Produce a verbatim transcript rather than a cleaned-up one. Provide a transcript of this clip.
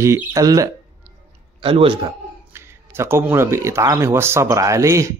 الوجبة. تقومون بإطعامه والصبر عليه.